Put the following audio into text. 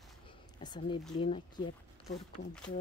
Essa neblina aqui é por conta.